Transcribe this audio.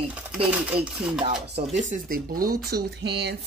Maybe $18. So this is the Bluetooth hand.